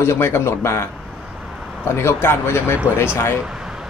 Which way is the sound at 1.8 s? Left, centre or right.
Left.